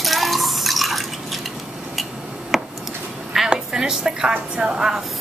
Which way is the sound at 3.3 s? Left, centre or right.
Centre.